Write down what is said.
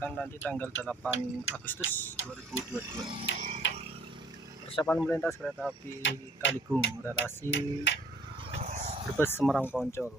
Nanti tanggal 8 Agustus 2022. Persiapan melintas kereta api Kaligung relasi Brebes Semarang Poncol.